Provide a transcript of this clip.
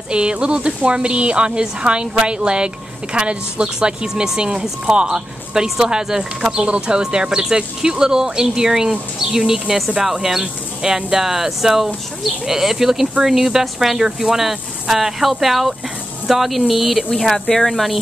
A little deformity on his hind right leg. It kind of just looks like he's missing his paw, but he still has a couple little toes there. But it's a cute little endearing uniqueness about him. And so if you're looking for a new best friend, or if you want to help out dog in need, we have Bear and Money.